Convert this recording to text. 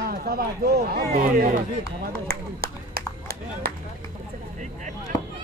2-2.